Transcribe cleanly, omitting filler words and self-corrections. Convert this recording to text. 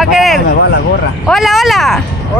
A querer. Me va la gorra. Hola, hola.